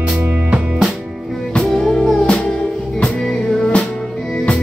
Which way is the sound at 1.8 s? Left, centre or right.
Centre.